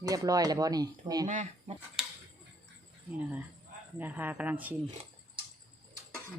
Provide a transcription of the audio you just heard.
เรียบร้อยแล้วบ่นี่ ถ้วยมา นี่นะคะ ดาภากำลังชิม